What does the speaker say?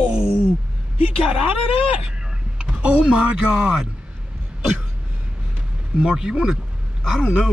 He got out of that? Oh my God. Mark, you want to, I don't know,